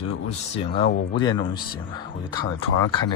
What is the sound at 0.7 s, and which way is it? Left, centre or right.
Speech, centre.